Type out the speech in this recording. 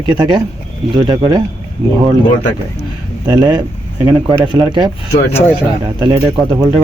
কি থাকে? দুইটা করে ভোল্ট থাকে। তাহলে এখানে কয়টা ফিলার ক্যাপ? ছয়টা। তাহলে এটা কত ভোল্টের?